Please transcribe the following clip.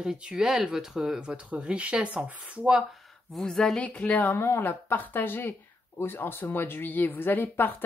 Spirituelle, votre richesse en foi, vous allez clairement la partager en ce mois de juillet. Vous allez partager.